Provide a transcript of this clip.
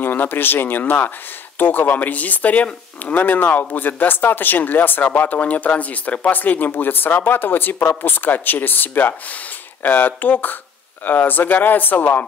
Напряжения на токовом резисторе. Номинал будет достаточен для срабатывания транзистора. Последний будет срабатывать и пропускать через себя ток. Загорается лампа.